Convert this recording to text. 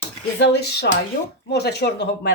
І залишаю, можна чорного.